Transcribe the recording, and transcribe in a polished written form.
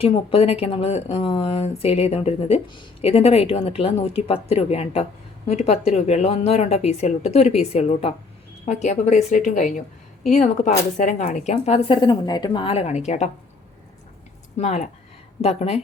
130-നൊക്കെയാണ് നമ്മൾ സെയിൽ ചെയ്തുകൊണ്ടിരുന്നത്. ഇതിന്റെ റേറ്റ് വന്നിട്ടുള്ളത് 110 രൂപയാണ് കേട്ടോ. 110 രൂപയുള്ളൂ. ഒന്നോ രണ്ടോ പീസേ ഉള്ളൂ കേട്ടോ. ഇതൊരു പീസേ ഉള്ളൂ കേട്ടോ. ഓക്കെ, അപ്പോൾ ബ്രേസ്ലെറ്റും കഴിഞ്ഞു. ഇനി നമുക്ക് പാദസരം കാണിക്കാം. പാദസരത്തിന് മുന്നായിട്ട് മാല കാണിക്കാം കേട്ടോ. മാല ഇതാക്കണേ.